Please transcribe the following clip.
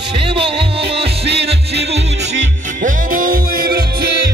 Ćemo mašina će vući, o moj brate.